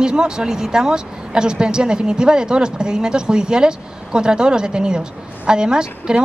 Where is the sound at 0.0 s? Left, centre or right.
Centre.